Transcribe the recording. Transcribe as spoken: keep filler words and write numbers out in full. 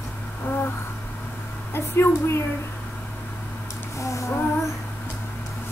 Uh, I feel weird. Uh,